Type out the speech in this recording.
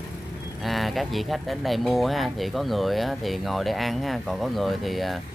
Các vị khách đến đây mua ha, thì có người thì ngồi để ăn ha, còn có người thì.